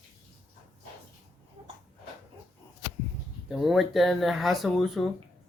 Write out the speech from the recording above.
તો હું અત્યારે એને હાસવું છું.